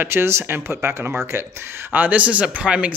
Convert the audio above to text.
Touches and put back on the market. This is a prime